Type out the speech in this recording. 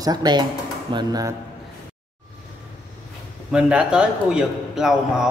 Sắt đen. Mình đã tới khu vực lầu 1.